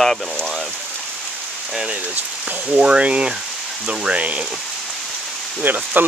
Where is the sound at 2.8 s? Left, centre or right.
Right.